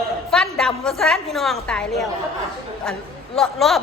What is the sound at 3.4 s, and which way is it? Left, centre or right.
Speech, centre.